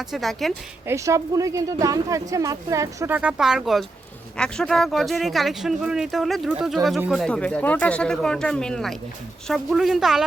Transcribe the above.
আছে দেখেন, এই সবগুলোই কিন্তু দাম থাকছে মাত্র 100 টাকা পার গজ। 100 টাকা গজের এই কালেকশনগুলো নিতে হলে দ্রুত যোগাযোগ করতে হবে। কোনোটার সাথে কোনোটার মিল নাই, সবগুলো কিন্তু আলাদা।